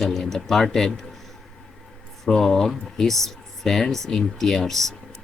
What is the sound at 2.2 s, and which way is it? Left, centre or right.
Speech, centre.